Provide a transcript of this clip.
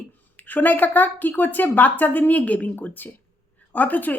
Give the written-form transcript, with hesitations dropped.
সোনাই কাকা কী করছে? বাচ্চাদের নিয়ে গেমিং করছে। অথচ।